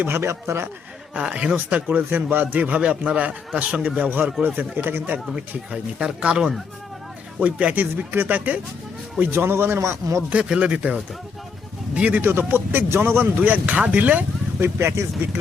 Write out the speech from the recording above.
যেভাবে আপনারা হেনস্থা করেছেন বা যেভাবে আপনারা তার সঙ্গে ব্যবহার করেছেন, এটা কিন্তু একদমই ঠিক হয়নি। তার কারণ ওই প্যাটিস বিক্রেতাকে ওই জনগণের মধ্যে ফেলে দিতে হতো, দিয়ে দিতে হতো। প্রত্যেক জনগণ দুই এক ঘা দিলে ওই প্যাটিস বিক্রেতা।